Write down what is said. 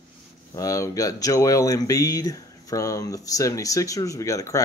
We got Joel Embiid from the 76ers. We got a crack.